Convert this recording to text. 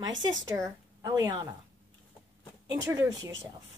My sister, Ellianna. Introduce yourself.